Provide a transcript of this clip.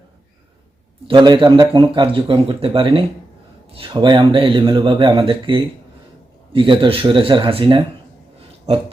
দলের আমরা কোনো কার্যক্রম করতে পারিনি। সবাই আমরা এলোমেলোভাবে আমাদেরকে বিগত স্বৈরাচার হাসিনা।